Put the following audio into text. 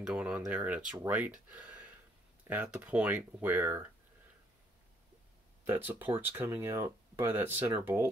Going on there, and it's right at the point where that support's coming out by that center bolt.